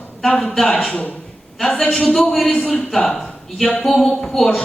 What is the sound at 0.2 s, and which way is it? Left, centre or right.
Speech, centre.